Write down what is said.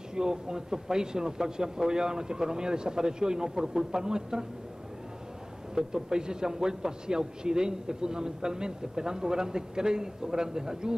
Con estos países en los cuales se ha apoyado nuestra economía desapareció y no por culpa nuestra. Estos países se han vuelto hacia Occidente fundamentalmente, esperando grandes créditos, grandes ayudas.